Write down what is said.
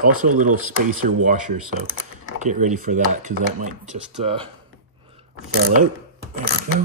Also a little spacer washer, so get ready for that because that might just fall out. There we go.